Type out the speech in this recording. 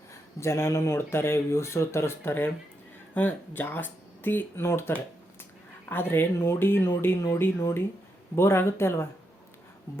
ಜನನೂ ನೋಡ್ತಾರೆ, ವ್ಯೂಸು ತರಿಸ್ತಾರೆ, ಜಾಸ್ತಿ ನೋಡ್ತಾರೆ. ಆದರೆ ನೋಡಿ ನೋಡಿ ನೋಡಿ ನೋಡಿ ಬೋರ್ ಆಗುತ್ತೆ ಅಲ್ವಾ?